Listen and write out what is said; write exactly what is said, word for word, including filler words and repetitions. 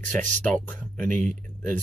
Excess stock, and he has.